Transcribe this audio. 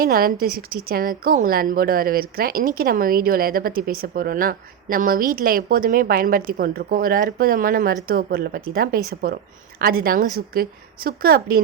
நலம் 360 சேனலுக்கு உங்களை அன்போடு வரவேற்கிறேன். இன்றைக்கி நம்ம வீடியோவில் எதை பற்றி பேச போகிறோன்னா, நம்ம வீட்டில் எப்போதுமே பயன்படுத்தி கொண்டிருக்கோம் ஒரு அற்புதமான மருத்துவ பொருளை பற்றி தான் பேச போகிறோம். அதுதாங்க சுக்கு. சுக்கு.